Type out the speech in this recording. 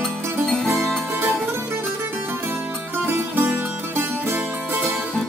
(no speech)